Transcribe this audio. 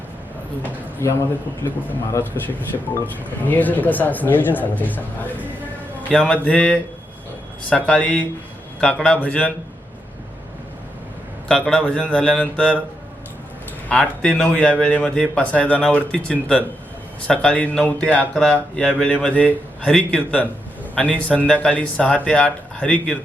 अजून यामध्ये कुठले कुठले महाराज कसे कसे प्रवचन करणार? नियोजन कसं असणार? नियोजन सांगा. ते सांगा. यामध्ये सकाळी काकडा भजन, काकडा भजन झाल्यानंतर 8 ते 9 या वेळेमध्ये पसायदानावरती चिंतन, सकाळी 9 ते 11 या वेळेमध्ये हरिकीर्तन आणि संध्याकाळी 6 ते 8 हरिकीर्तन.